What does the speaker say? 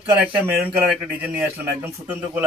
একটা maroon colour একটা design নিয়ে আসলাম, একদম ফুটন্ত গোলাপ।